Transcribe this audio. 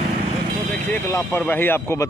दोस्तों देखिए, एक लापरवाही आपको।